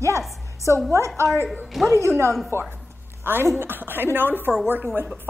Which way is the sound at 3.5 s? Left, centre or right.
Right.